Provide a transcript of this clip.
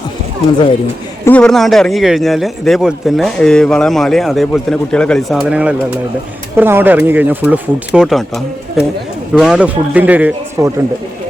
അങ്ങനത്തെ കാര്യങ്ങൾ. ഇനി ഇവിടുന്ന് അങ്ങോട്ട് ഇറങ്ങി കഴിഞ്ഞാൽ ഇതേപോലെ തന്നെ വളമാല, അതേപോലെ തന്നെ കുട്ടികളെ കളി സാധനങ്ങളെല്ലാം ഉള്ളതുണ്ട്. ഇവിടുന്ന് അങ്ങോട്ട് ഇറങ്ങി കഴിഞ്ഞാൽ ഫുള്ള് ഫുഡ് സ്പോട്ടാണ് കേട്ടോ. ഒരുപാട് ഫുഡിന്റെ ഒരു സ്പോട്ടുണ്ട്.